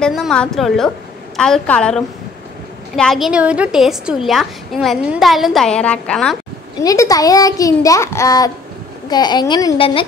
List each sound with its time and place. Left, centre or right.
0.0 s a woman's voice: centre
6.8 s a child's voice: centre